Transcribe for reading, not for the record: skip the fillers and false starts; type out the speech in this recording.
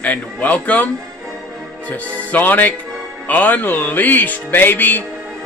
And welcome to Sonic Unleashed, baby!